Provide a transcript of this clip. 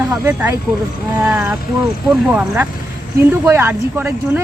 হবে তাই করব আমরা, কিন্তু ওই আরজি করার জন্য।